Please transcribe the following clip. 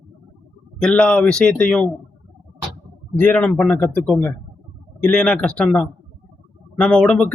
எல்லா விஷயத்தையும் ஜீரணம் பண்ண கற்றுக்கோங்க. இல்லைன்னா கஷ்டம்தான். நம்ம உடம்புக்கு.